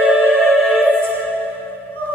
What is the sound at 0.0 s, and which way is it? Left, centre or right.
Music, right.